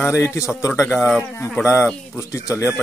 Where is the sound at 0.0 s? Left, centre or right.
Left.